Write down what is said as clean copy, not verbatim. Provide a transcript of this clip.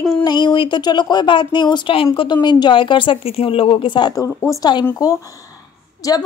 नहीं हुई तो चलो कोई बात नहीं, उस टाइम को तो मैं इंजॉय कर सकती थी उन लोगों के साथ। और उस टाइम को जब।